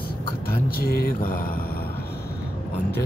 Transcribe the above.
그 단지가 언제